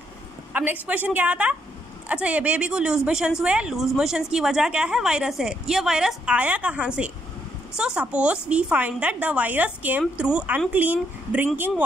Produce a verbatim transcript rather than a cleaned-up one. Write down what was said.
अब next question क्या आता? अच्छा, ये बेबी को लूज मोशंस हुए, लूज मोशंस की वजह क्या है? वायरस है। ये वायरस आया कहाँ से? So suppose we find that the virus came through unclean drinking.